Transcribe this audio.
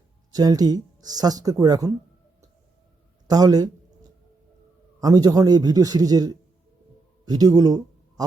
চ্যানেলটি সাবস্ক্রাইব করে রাখুন, তাহলে আমি যখন এই ভিডিও সিরিজের ভিডিওগুলো।